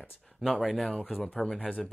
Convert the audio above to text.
Not right now because my permit hasn't